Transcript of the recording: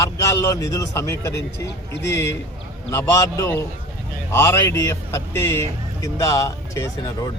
మార్గాల్లో నిధులు సమీకరించి ఇది నబార్డు RIDF 30 కింద చేసిన రోడ్డు.